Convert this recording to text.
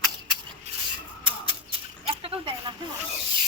এক টাকাও দেয় না। হ্যাঁ।